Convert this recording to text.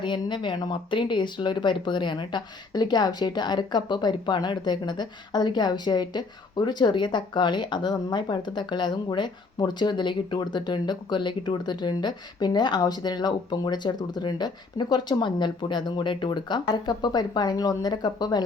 തന്നെ വേണം, അത്രയും ടേസ്റ്റുള്ള ഒരു പരിപ്പ് കറിയാണ് കേട്ടോ. ഇതിലേക്ക് ആവശ്യമായിട്ട് അര കപ്പ് പരിപ്പാണ് എടുത്തേക്കുന്നത്. അതിലേക്ക് ആവശ്യമായിട്ട് ഒരു ചെറിയ തക്കാളി, അത് നന്നായി പഴുത്ത തക്കാളി, അതും കൂടെ മുറിച്ച് ഇതിലേക്ക് ഇട്ട് കൊടുത്തിട്ടുണ്ട്, കുക്കറിലേക്ക് ഇട്ട് കൊടുത്തിട്ടുണ്ട്. പിന്നെ ആവശ്യത്തിനുള്ള ഉപ്പും കൂടെ ചേർത്ത് കൊടുത്തിട്ടുണ്ട്. പിന്നെ കുറച്ച് മഞ്ഞൾപ്പൊടി അതും കൂടെ ഇട്ട് കൊടുക്കാം. അര കപ്പ് പരിപ്പാണെങ്കിൽ 1.5 കപ്പ്.